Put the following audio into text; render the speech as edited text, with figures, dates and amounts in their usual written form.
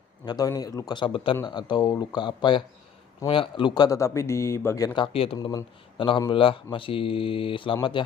Nggak tahu ini luka sabetan atau luka apa ya. Pokoknya luka tetapi di bagian kaki ya teman-teman. Dan alhamdulillah masih selamat ya.